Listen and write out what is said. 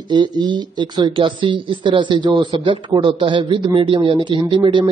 AE 181, इस तरह से जो सब्जेक्ट कोड होता है विद मीडियम यानी कि हिंदी मीडियम में।